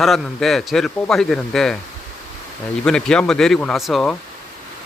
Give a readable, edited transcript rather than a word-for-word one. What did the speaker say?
자랐는데 쟤를 뽑아야 되는데, 이번에 비 한번 내리고 나서.